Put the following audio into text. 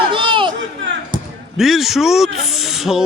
Bir şut.